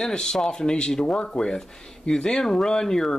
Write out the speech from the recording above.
Then it's soft and easy to work with. You then run your